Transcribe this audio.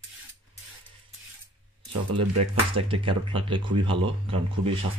সকালে ব্রেকফাস্টে একটা ক্যারট রাখলে খুবই ভালো, কারণ খুবই স্বাস্থ্য।